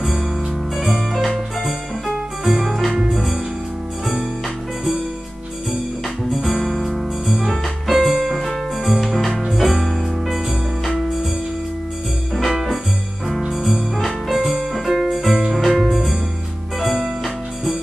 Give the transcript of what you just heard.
(no speech)